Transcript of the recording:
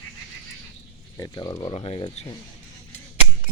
এটা আবার বড় হয়ে গেছে।